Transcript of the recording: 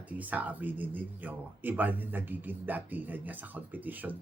Sa aminin ninyo, iba yung nagiging datingan niya sa competition.